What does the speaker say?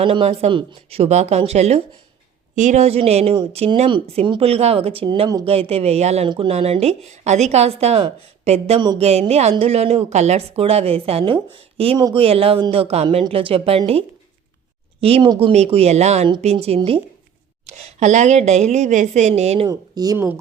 మాసం శుభాకాంక్షలు. ఈరోజు నేను సింపుల్గా ఒక చిన్న ముగ్గు అయితే వేయాలనుకున్నానండి. అది కాస్త పెద్ద ముగ్గు అయింది. అందులోనూ కలర్స్ కూడా వేశాను. ఈ ముగ్గు ఎలా ఉందో కామెంట్లో చెప్పండి. ఈ ముగ్గు మీకు ఎలా అనిపించింది? అలాగే డైలీ వేసే నేను ఈ ముగ్గు.